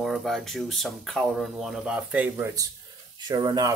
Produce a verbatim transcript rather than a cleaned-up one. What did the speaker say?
More of our juice, some color in one of our favorites. Sure enough.